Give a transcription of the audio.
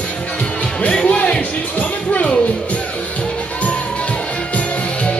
Make way, she's coming through.